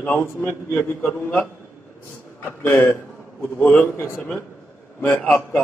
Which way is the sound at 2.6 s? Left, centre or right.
Left.